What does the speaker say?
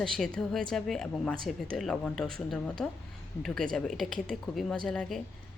সেদ্ধ হয়ে যাবে এবং মাছের ভেতরে লবণটাও সুন্দর মতো ঢুকে যাবে। এটা খেতে খুবই মজা লাগে।